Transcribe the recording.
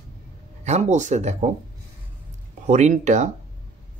এখন বলছে দেখো, হরিণটা।